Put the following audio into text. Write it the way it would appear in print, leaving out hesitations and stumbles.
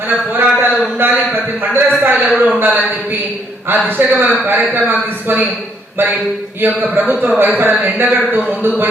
మన పోరాటాలు ఉండాలి, ప్రతి మండల స్థాయిలో కూడా ఉండాలని చెప్పి ఆ దిశగా మనం కార్యక్రమాన్ని తీసుకొని మరి ఈ యొక్క ప్రభుత్వ వైఫల్యాన్ని ఎండగడుతూ ముందుకు పోయి.